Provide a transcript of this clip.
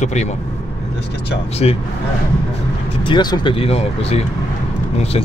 Prima. L'ho schiacciato? Sì. Ti tira su un pelino così non senti.